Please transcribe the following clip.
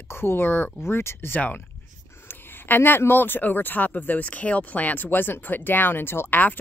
Cooler root zone. And that mulch over top of those kale plants wasn't put down until after